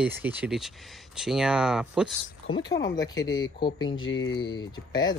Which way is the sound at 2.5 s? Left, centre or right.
Centre.